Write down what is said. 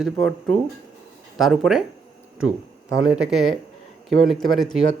The power two, তার উপরে two. তাহলে এটাকে কীভাবে লিখতে পারি? থ্রি।